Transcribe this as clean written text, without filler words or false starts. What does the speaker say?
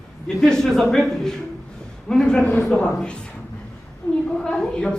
І ти ще запитуєш? Ну невже ти не здогадуєшся? Ні, коханий. Я б